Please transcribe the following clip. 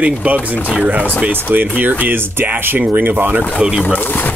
Getting bugs into your house, basically. And here is dashing Ring of Honor Cody Rhodes.